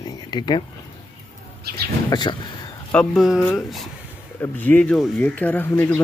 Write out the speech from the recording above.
है, ठीक है। अच्छा, अब ये जो ये क्या रहा हमने जो।